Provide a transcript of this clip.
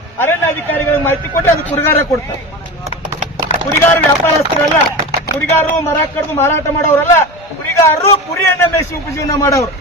ಅರಣ್ಯ ಅಧಿಕಾರಿಗಳಿಗೆ ಮಾಹಿತಿ ಕೊಟ್ಟರೆ ಅದು ಕುರಿಗಾರ ಕೊಡ್ತಾರೆ. ಕುರಿಗಾರ ವ್ಯಾಪಾರಸ್ಥರಲ್ಲ, ಕುರಿಗಾರರು ಮರ ಕಡಿದು ಮಾರಾಟ ಮಾಡೋರಲ್ಲ, ಕುರಿಗಾರರು ಕುರಿಯನ್ನ ಮೇಯಿಸಿ ಉಪಜೀವನ ಮಾಡೋರು.